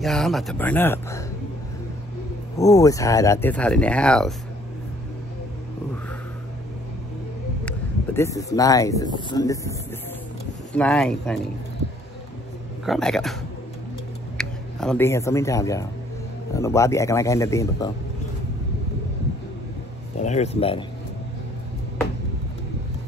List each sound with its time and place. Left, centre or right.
0.0 s speech: centre
2.5 s speech: centre
7.6 s speech: centre
12.8 s speech: centre
14.4 s speech: centre
20.2 s speech: left